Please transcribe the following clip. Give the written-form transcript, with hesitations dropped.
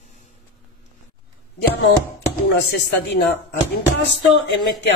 Diamo una sestatina all'impasto e mettiamo.